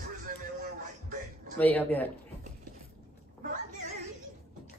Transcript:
Wait, I'll be back.